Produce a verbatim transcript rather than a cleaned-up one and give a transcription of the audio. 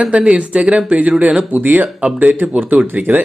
തന്റെ ഇൻസ്റ്റാഗ്രാം പേജിലൂടെയാണ് പുതിയ അപ്ഡേറ്റ് പുറത്തുവിട്ടിരിക്കുന്നത്.